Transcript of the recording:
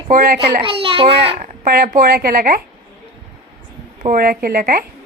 पोळ्या केल्या, पोळ्या केल्या काय? पोळ्या केल्या काय?